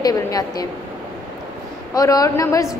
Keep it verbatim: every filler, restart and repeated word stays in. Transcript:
Table में आते हैं और ऑड नंबर्स।